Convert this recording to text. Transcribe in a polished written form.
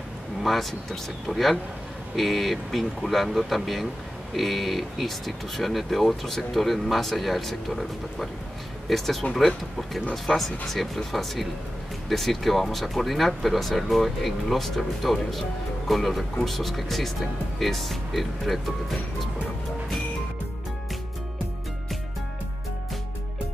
Más intersectorial, vinculando también instituciones de otros sectores más allá del sector agropecuario. Este es un reto porque no es fácil, siempre es fácil decir que vamos a coordinar, pero hacerlo en los territorios con los recursos que existen es el reto que tenemos por ahora.